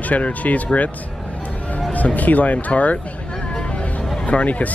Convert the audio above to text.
Cheddar cheese grits, some key lime tart, carne.